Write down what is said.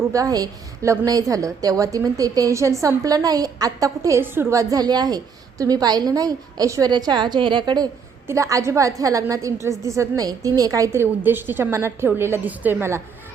आहे, लग्नही झालं. तेव्हा ती म्हणते, टेन्शन संपलं नाही, आत्ता कुठे सुरुवात झाली आहे. तुम्ही पाहिलं नाही ऐश्वर्याच्या चेहऱ्याकडे? तिला अजिबात ह्या लग्नात इंटरेस्ट दिसत नाही. तिने काहीतरी उद्देश तिच्या मनात ठेवलेला दिसतोय मला.